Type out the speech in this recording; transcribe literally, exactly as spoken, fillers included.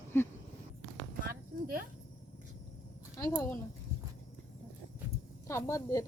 আমি খাবো না, খাবার দে।